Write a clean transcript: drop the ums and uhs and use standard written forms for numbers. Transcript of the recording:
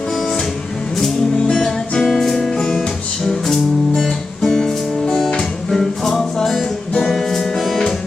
สิ่งนี้ไม่น่าจะเกิดขึ้นกับฉัน คงเป็นเพราะฟ้าข้างบน